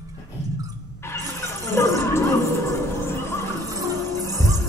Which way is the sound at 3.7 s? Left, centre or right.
Right.